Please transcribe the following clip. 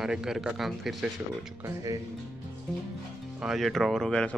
हमारे घर का काम फिर से शुरू हो चुका है। आज ये ड्रॉवर वगैरह सब।